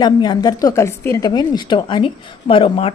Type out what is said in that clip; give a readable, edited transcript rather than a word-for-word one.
ఇలా మీ అందరితో కలిసి తినటమే ఇష్టం అని మరో మాట.